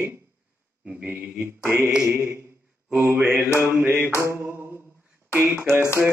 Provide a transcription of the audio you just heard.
बीते हुए लम्हों की कसरत।